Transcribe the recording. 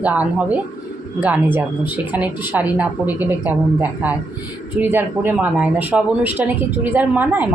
গান হবে, গানে যাব, সেখানে একটু শাড়ি না পরে গেলে কেমন দেখায়? চুড়িদার পরে মানায় না। সব অনুষ্ঠানে কি চুড়িদার মানায়?